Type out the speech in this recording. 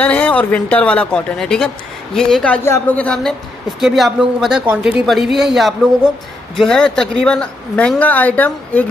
है और विंटर वाला कॉटन है, ठीक है। ये एक आ गया आप लोगों के सामने, इसके भी आप लोगों को पता है क्वांटिटी पड़ी हुई है। ये आप लोगों को जो है तकरीबन महंगा आइटम एक।